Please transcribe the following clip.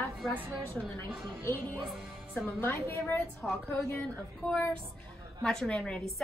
Wrestlers from the 1980s. Some of my favorites, Hulk Hogan, of course, Macho Man Randy.